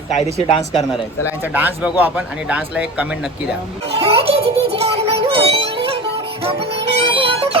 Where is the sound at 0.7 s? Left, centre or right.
Centre.